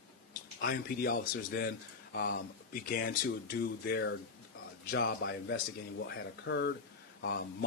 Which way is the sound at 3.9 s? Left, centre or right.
Left.